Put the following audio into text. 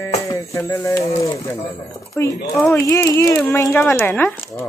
Sandal है, ये sandal है। ओ, ये महंगा वाला है ना? हाँ।